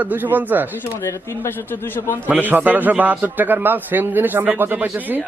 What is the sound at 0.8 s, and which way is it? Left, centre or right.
A man's voice, left.